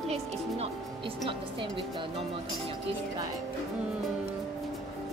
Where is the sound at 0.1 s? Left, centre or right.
Right.